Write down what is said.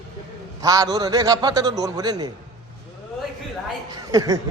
ทาโดนหน่อยเด้ครับพระจะโดนผมได้นี่ เฮ้ยคืออะไร